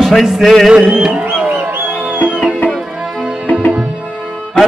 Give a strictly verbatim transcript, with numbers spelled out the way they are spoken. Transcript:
বসাইছে।